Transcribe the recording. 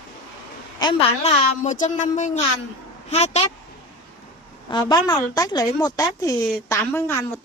Em bán là 150.000 hai tép. Bác nào tách lấy một tép thì 80.000 một.